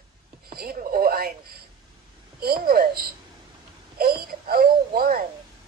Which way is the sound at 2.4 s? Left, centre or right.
Right.